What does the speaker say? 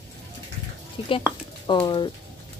ठीक है। और।